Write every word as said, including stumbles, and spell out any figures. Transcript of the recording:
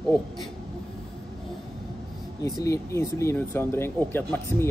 Och insulin, insulinutsöndring och att maximera.